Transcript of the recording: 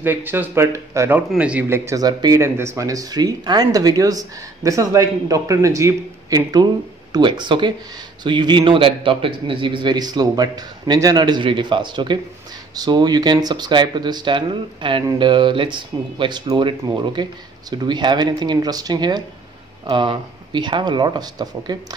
Lectures, but Dr. Najeeb lectures are paid and this one is free. And the videos, this is like Dr. Najeeb into 2x. Okay, so we know that Dr. Najeeb is very slow, but Ninja Nerd is really fast. Okay, so you can subscribe to this channel and let's explore it more. Okay, so do we have anything interesting here? We have a lot of stuff. Okay,